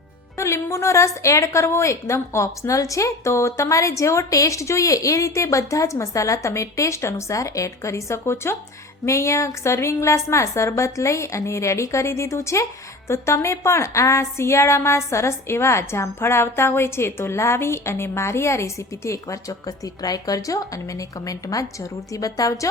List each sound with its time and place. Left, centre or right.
0.3 s a woman's voice: left